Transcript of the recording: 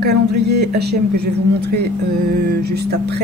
Calendrier H&M que je vais vous montrer juste après.